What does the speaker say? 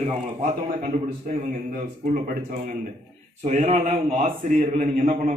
அவங்கள பார்த்தவொன்னே கண்டுபிடிச்சிட்டா இவங்க இந்த ஸ்கூல்ல படிச்சவங்கன்னு. ஸோ இதனால உங்க ஆசிரியர்களை நீங்க என்ன பண்ண